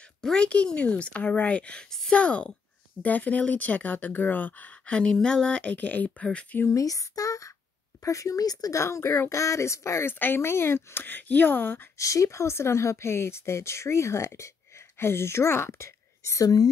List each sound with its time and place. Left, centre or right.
0.0 s speech: centre
5.7 s speech: left
6.7 s speech: left
8.7 s speech: left
10.1 s speech: left
12.0 s speech: left
16.3 s speech: left